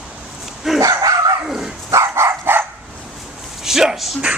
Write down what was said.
Shush!